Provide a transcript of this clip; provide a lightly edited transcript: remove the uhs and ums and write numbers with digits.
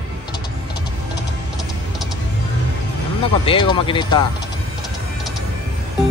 Anda contigo, maquinita.